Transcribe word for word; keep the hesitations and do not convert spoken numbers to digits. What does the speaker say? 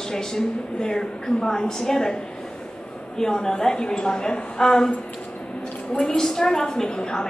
Illustration, they're combined together. You all know that, you read manga. Um, when you start off making comics,